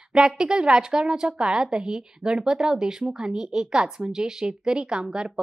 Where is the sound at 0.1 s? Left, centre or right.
Centre.